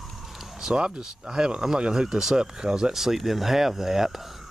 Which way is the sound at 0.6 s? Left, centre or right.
Centre.